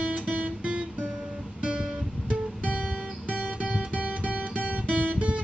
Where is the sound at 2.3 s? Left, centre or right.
Right.